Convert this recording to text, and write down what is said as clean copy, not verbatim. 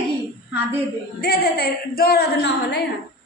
हाँ, दे दे। दे देते, दर्द न होलै हन।